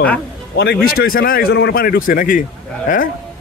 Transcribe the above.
অনেক বৃষ্টি হয়েছে না, এই জন্য মনে পানি ঢুকছে নাকি? হ্যাঁ।